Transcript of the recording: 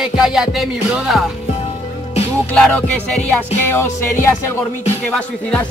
Cállate, mi broda. Tú claro que serías Keo, serías el Gormiti que va a suicidarse.